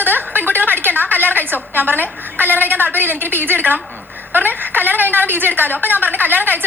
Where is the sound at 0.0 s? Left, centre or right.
Right.